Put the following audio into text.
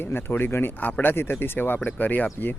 અને થોડી ઘણી આપણાથી થતી સેવા આપણે કરી આપીએ.